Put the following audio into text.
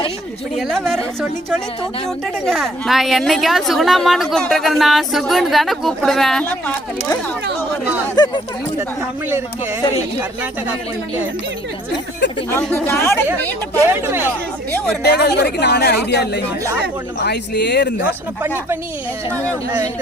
இப்படி எல்லாம் வேற சொல்லி சொல்லி தூக்கி விட்டுடுங்க. நான் என்னைக்காவது சுகுணாமான்னு கூப்பிட்டுருக்கிறேன், நான் சுகுன்னு தானே கூப்பிடுவேன். இந்த தமிழ் இருக்கே, கர்நாடகா போயிட்டு அவங்க கார்டன் வீட்டை தேடுவேன். 8:15 வரைக்கும் நானே ஐடியா இல்லை, வாய்ஸ்லயே இருந்தேன். யோசனை பண்ணி பண்ணி.